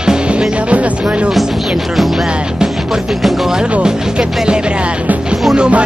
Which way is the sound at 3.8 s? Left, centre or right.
Centre.